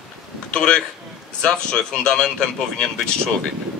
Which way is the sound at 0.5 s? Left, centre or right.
Centre.